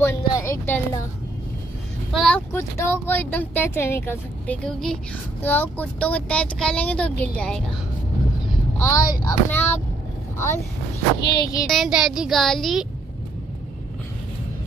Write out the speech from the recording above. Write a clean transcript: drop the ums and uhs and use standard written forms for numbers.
एक डंडा, पर आप कुत्तों को एकदम टच नहीं कर सकते, क्योंकि अगर आप कुत्तों को टच कर लेंगे तो गिर जाएगा। और अब मैं आप और ये देखिए डैडी गाली।